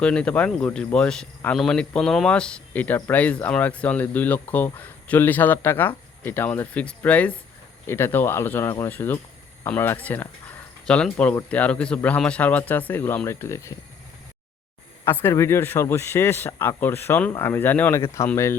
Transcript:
করে নিতে পারেন। গরুটির বয়স আনুমানিক 15 মাস। এটার প্রাইস আমরা রাখছি অনলি 2,40,000 টাকা। এটা আমাদের ফিক্সড প্রাইস, এটাতেও আলোচনার কোনো সুযোগ আমরা রাখছি না। চলেন পরবর্তী আরও কিছু ব্রাহ্মা ষাঁড় বাচ্চা আছে, এগুলো আমরা একটু দেখি। আজকের ভিডিওর সর্বশেষ আকর্ষণ, আমি জানি অনেকে থাম্বনেইল।